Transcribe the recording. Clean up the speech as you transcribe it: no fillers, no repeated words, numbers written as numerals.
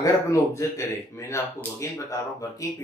अगर अपन ऑब्जर्व करें, मैंने आपको अगेन बता रहा हूँ, वर्किंग।